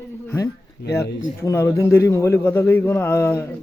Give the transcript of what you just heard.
হ্যাঁ, এক 15 দিন ধরে মোবাইলে কথা কই কোনো।